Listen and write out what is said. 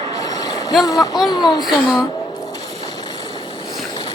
Gel lan, al lan sana.